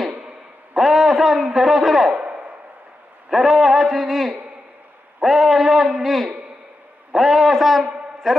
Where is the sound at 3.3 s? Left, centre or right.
Centre.